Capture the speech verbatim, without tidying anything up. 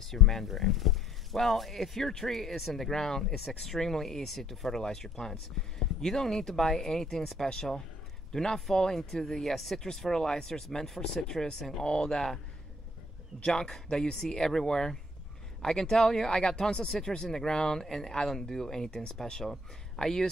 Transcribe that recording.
Your mandarin? Well, if your tree is in the ground, it's extremely easy to fertilize your plants. You don't need to buy anything special. Do not fall into the uh, citrus fertilizers meant for citrus and all the junk that you see everywhere. I can tell you I got tons of citrus in the ground and I don't do anything special. I use